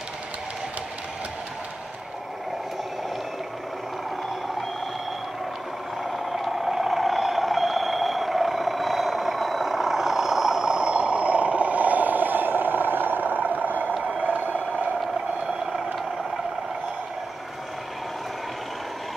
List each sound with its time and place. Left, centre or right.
6.1 s vehicle: centre; by 14.6 s right